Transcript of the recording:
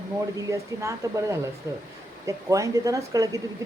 Note दिली असती ना तर बरं झालं असतं. त्या कॉईन देतानाच कळलं की.